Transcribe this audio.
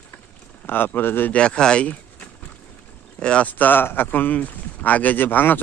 আপনাদের যদি দেখাই রাস্তা এখন আগে যে ভাঙা।